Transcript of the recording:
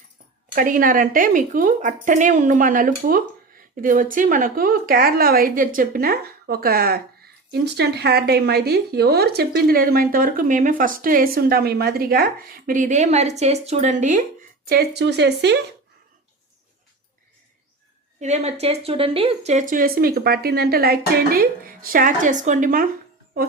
కడిగినారంటే మీకు అట్టనే ఉండు మా నలుపు. ఇది వచ్చి మనకు కేరళ వైద్యుడు చెప్పిన ఒక instant hair dye మా. ఇది ఎవరు చెప్పింది లేదు మా, ఇంతవరకు మేమే ఫస్ట్ వేసి ఉండాము ఈ మాదిరిగా. మీరు ఇదే మరి చేసి చూడండి. చేసి చూసేసి ఇదే మరి చేసి చూడండి. చేసి చూసేసి మీకు పట్టిందంటే లైక్ చేయండి, షేర్ చేసుకోండి మా.